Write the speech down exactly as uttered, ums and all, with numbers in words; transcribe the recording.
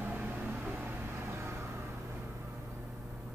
(no speech)